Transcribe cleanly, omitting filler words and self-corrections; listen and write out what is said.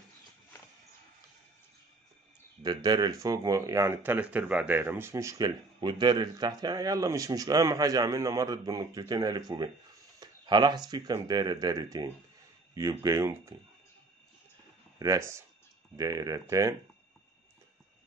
ده الدايرة اللي فوق يعني تلات أرباع دايرة مش مشكلة، والدايرة اللي تحت يعني يلا مش مشكلة، أهم حاجة عملنا مرت بالنقطتين ألف وب. هلاحظ في كام دايرة؟ دايرتين، يبقى يمكن رسم دائرتان.